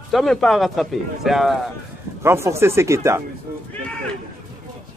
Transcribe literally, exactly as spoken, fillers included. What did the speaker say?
Tu n'as même pas à rattraper, c'est à renforcer ce que tu as.